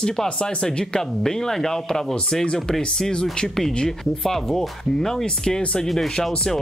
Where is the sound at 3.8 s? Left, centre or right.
Centre.